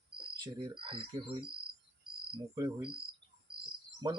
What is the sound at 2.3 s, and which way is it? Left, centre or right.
Speech, centre.